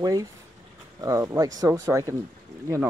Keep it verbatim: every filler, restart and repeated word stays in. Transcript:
Uh, like so, so I can, you know,